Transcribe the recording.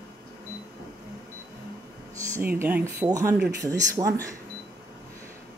See, you're going 400 for this one.